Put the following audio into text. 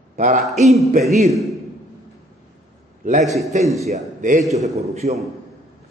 Para impedir la existencia de hechos de corrupción.